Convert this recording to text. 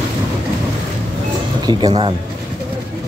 Keegan.